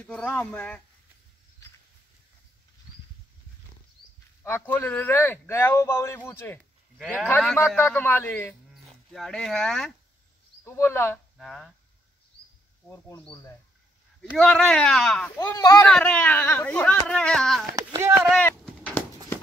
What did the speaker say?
तो राम है। आ खोल रे, गया वो बावली बूचे। गया। देखा दिमाग का कमाल है। याड़े है। तू बोला ना। और कौन बोल रहा है? यो रहा। ओ मार। यो रहा, यो रहा, यो रहा।